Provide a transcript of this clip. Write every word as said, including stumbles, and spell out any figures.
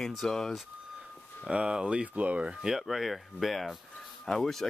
Chainsaws, uh, leaf blower. Yep, right here. Bam. I wish I